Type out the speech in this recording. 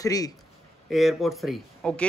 3। AirPod 3। Okay.